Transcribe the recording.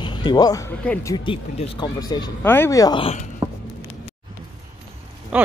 You what? We're getting too deep into this conversation. Aye, we are. Oh.